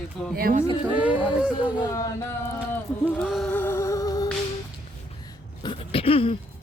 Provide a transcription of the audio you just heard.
আমাকে তো।